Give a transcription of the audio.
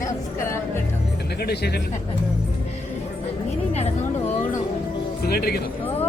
നമസ്കാരം. എന്തൊക്കെയുണ്ട് വിശേഷങ്ങൾ? അങ്ങനെ നടന്നുകൊണ്ട് പോകണോ. സുഖമായിട്ടിരിക്കുന്നു? ഓ.